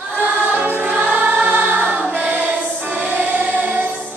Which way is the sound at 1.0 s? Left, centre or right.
Right.